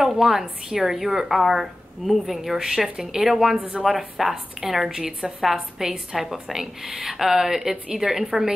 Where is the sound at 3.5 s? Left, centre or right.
Right.